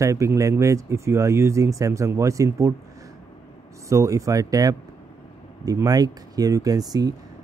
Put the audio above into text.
Typing language if you are using Samsung voice input. So if I tap the mic, here you can see.